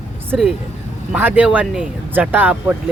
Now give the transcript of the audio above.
श्री महादेवांनी जटा आपटले.